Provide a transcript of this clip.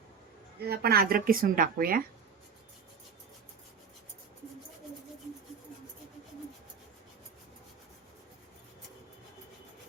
आपण अद्रक किसून टाकूया.